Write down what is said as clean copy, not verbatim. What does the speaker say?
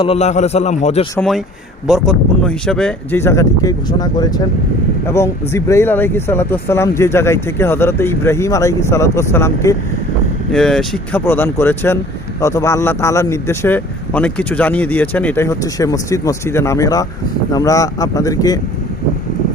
সাল্লাল্লাহু আলাইহি সাল্লাম হজের সময় বরকতপূর্ণ হিসেবে যেই জায়গাটিকে ঘোষণা করেছেন এবং জিব্রাইল আলাইহি সালাতুসাল্লাম যে জায়গায় থেকে হযরত ইব্রাহিম আলাইহি সালাতুসাল্লামকে শিক্ষা প্রদান করেছেন অথবা আল্লাহ তাআলার নির্দেশে অনেক কিছু জানিয়ে দিয়েছেন, এটাই হচ্ছে সে মসজিদ, মসজিদে নামেরা। আমরা আপনাদেরকে।